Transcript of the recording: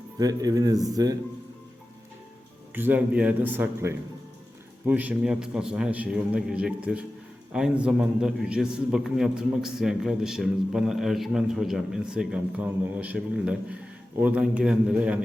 Ve evinizde güzel bir yerde saklayın. Bu işlemi yaptıktan sonra her şey yoluna girecektir. Aynı zamanda ücretsiz bakım yaptırmak isteyen kardeşlerimiz bana Ercüment Hocam Instagram kanalına ulaşabilirler. Oradan gelenlere yani.